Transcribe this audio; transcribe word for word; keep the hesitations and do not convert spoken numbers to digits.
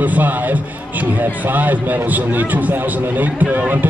Five. She had five medals in the two thousand eight Paralympics.